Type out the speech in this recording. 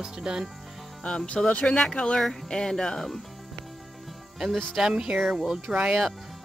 To done. So they'll turn that color, and the stem here will dry up.